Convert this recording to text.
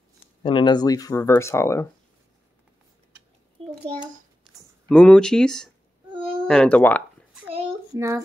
And a Nuzleaf Reverse Holo. Moo Moo Cheese. And a Dewott. No.